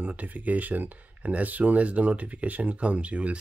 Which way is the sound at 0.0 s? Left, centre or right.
Right.